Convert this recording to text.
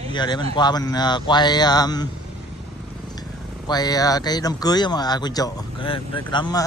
Giờ để mình qua mình quay cái đám cưới mà quên chỗ cái đám.